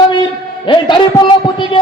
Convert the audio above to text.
এই দাঁড়িপাল্লা প্রতীকে।